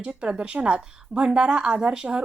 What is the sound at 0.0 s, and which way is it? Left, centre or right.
Speech, centre.